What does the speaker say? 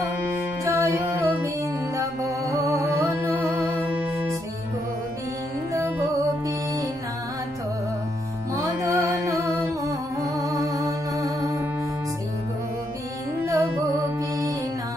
Joy Vrindavan. Shri Govinda Gopinath Madan Mohan, Shri Govinda Gopinath.